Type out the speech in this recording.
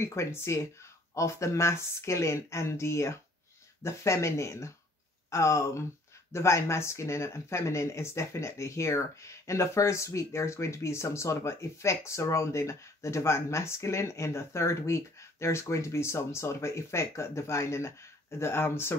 Frequency of the masculine and the feminine, divine masculine and feminine is definitely here. In the first week, there's going to be some sort of an effect surrounding the divine masculine. In the third week, there's going to be some sort of an effect divine and the